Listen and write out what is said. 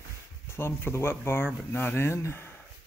Plumb for the wet bar, but not in.